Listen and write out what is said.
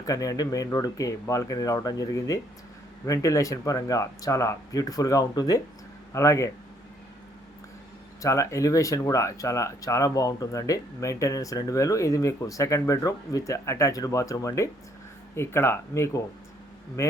Balcony అండి. Main రోడ్డుకి balcony రావడం జరిగింది. వెంటిలేషన్ పరంగా చాలా బ్యూటిఫుల్గా ఉంటుంది. అలాగే చాలా ఎలివేషన్ కూడా చాలా చాలా బాగుంటుందండి. మెయింటెనెన్స్ 2000. ఇది మీకు second bedroom with attached bathroom అండి. ఇక్కడ మీకు.